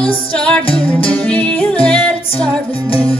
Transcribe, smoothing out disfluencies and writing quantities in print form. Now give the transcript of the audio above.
Start here in me, let it start with me.